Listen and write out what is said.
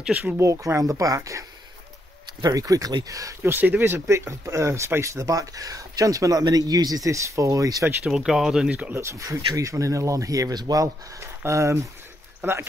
Just walk around the back very quickly. You'll see there is a bit of space to the back. Gentleman at the minute uses this for his vegetable garden. He's got lots of fruit trees running along here as well. And that